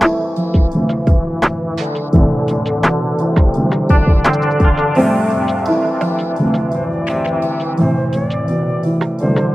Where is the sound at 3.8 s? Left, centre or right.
Left.